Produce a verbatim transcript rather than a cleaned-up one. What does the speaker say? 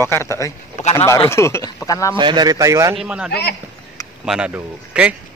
Purwakarta, eh. Kan Pekan lama. Baru. Pekan lama. Saya dari Thailand. Ini Manado. Manado. Oke.